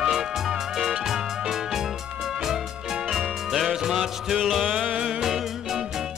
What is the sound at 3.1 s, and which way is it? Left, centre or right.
Music, centre.